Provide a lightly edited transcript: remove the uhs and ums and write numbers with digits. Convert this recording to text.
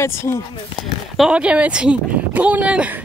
Roger Brunnen.